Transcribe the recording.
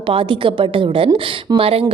பாதிக்கப்பட்டதுடன் மரங்கள்.